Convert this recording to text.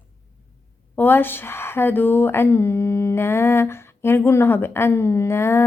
ওয়াশহাদু আন্না, এখানে গুণ হবে আন্না।